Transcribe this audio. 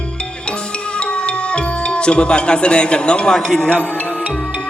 ชมบทบาทการแสดงจากน้องวาคินครับ